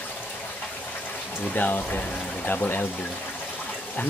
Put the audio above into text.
Without the double elbow.